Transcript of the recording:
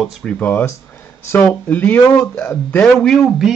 Reversed. So Leo, there will be